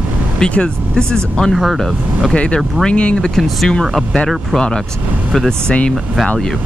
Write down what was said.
Because this is unheard of, okay? They're bringing the consumer a better product for the same value.